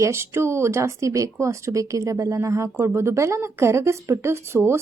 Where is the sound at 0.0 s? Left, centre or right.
Right.